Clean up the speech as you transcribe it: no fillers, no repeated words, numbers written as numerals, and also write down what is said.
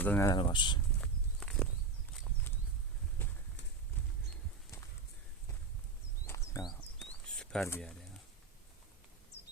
Burada neler var? Ya süper bir yer ya.